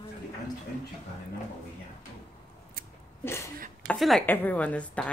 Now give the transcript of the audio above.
I feel like everyone is dying.